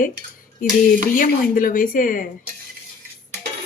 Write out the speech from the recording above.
ఇది బియ్యము ఇందులో వేసే.